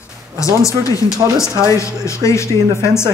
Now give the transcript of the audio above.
Sonst wirklich ein tolles Teil, schräg stehende Fenster.